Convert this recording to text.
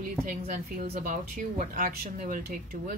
Thinks and feels about you, what action they will take towards.